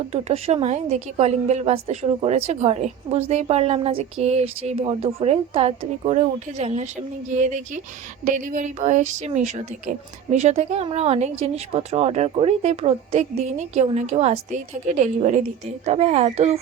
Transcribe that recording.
2টোর সময় দেখি calling bell বাজতে শুরু করেছে ঘরে। বুঝতেই পারলাম না যে কে এসছে এই ভর দুপুরে। তাড়াতাড়ি করে উঠে জানলার সামনে গিয়ে দেখি ডেলিভারি বয় এসছে মিশো থেকে। মিশো থেকে আমরা অনেক জিনিসপত্র অর্ডার করি, তাই প্রত্যেক দিনই কেউ না কেউ আসতেই থাকে ডেলিভারি দিতে। তবে এত।